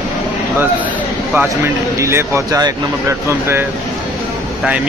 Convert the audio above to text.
बस 5 minute delay पहुंचा 1 number platform पे। टाइमिंग।